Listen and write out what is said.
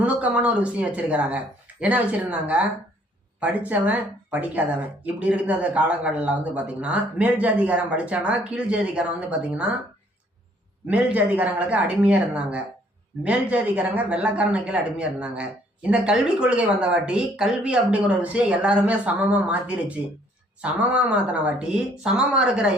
நுணுக்கமான ஒரு விஷயம் வச்சுருக்கிறாங்க. என்ன வச்சுருந்தாங்க? படித்தவன் படிக்காதவன் இப்படி இருந்த அந்த காலங்களில் வந்து பார்த்திங்கன்னா, மேல் ஜாதிக்காரன் படித்தானா கீழ் ஜாதிக்காரன் வந்து பார்த்திங்கன்னா மேல் ஜாதிக்காரங்களுக்கு அடிமையாக இருந்தாங்க. மேல் ஜாதிக்காரங்க வெள்ளைக்காரனுக்கு கீழே அடிமையாக இருந்தாங்க. இந்த கல்விக் கொள்கை வந்த வாட்டி கல்வி அப்படிங்கிற ஒரு விஷயம் எல்லாருமே சமமாக மாற்றிருச்சு. சமமாக மாற்றின வாட்டி சமமாக இருக்கிற.